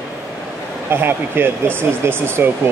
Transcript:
A happy kid. This is so cool.